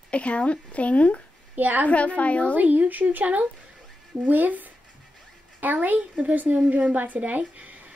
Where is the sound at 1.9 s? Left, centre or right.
Left.